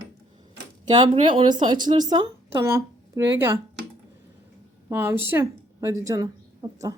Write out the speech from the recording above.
Gel buraya, orası açılırsa tamam. Buraya gel. Mavişim. Hadi canım. Atla.